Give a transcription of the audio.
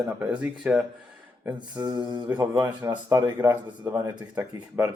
Na PSX-ie, więc wychowywałem się na starych grach, zdecydowanie tych takich bardziej.